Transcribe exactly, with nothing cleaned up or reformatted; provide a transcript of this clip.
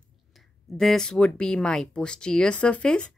This would be my posterior surface.